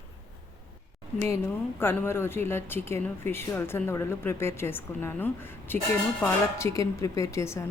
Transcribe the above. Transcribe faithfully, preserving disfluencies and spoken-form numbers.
నేను కనుమ రోజు ఇలా చికెన్, ఫిష్, అలసంద వడలు ప్రిపేర్ చేసుకున్నాను. Chicken palak chicken prepare చేశాను.